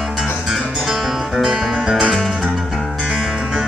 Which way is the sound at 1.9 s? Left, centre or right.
Centre.